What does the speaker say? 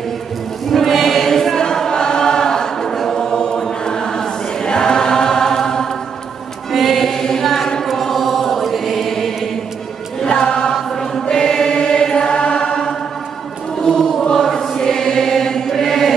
Nuestra patrona será el arco de la frontera, tú por siempre.